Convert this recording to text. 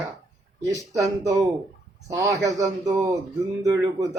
ఇష్టంతో సాహసంతో దుందుడుకు.